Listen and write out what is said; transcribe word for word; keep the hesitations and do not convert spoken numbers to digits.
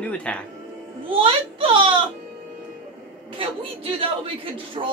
New attack. What the? Can we do that when we control?